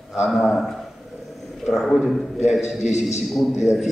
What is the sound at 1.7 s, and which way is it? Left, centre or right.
Speech, centre.